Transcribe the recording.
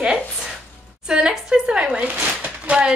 So the next place that I went was